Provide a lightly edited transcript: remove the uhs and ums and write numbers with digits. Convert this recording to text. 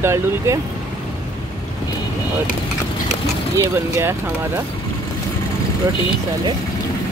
डाल डुल के, और ये बन गया हमारा प्रोटीन सैलेड।